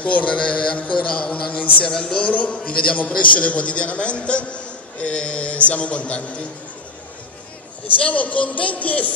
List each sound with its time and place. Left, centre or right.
0.0 s a man's voice: left
7.8 s a man's voice: left